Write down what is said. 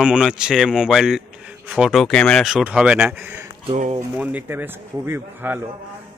মনে হচ্ছে mobile photo camera shoot হবে না। তো মন্দিরটা বেশ খুবই ভালো।